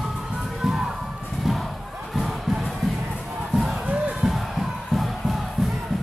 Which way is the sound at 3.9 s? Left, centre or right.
Centre.